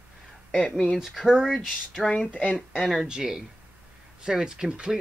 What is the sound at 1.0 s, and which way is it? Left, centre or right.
Speech, centre.